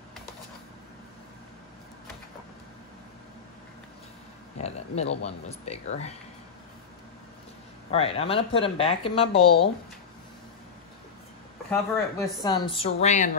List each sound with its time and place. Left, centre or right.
4.6 s speech: centre
7.9 s speech: centre
11.7 s speech: centre